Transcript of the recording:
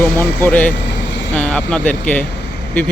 ভ্রমণ করে আপনাদেরকে।